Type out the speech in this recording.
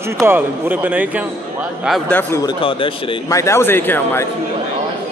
You call it? Would have been 8 count? I definitely would have called that shit 8. Mike, that was 8 count, Mike.